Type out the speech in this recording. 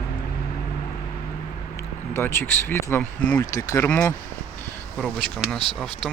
Датчик світла, мультикермо. Коробочка у нас автомат.